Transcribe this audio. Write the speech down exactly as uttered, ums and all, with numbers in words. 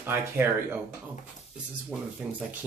I carry, oh, oh, this is one of the things I can't.